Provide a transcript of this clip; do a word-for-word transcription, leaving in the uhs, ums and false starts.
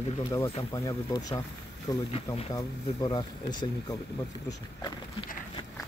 Wyglądała kampania wyborcza kolegi Tomka w wyborach sejmikowych. Bardzo proszę.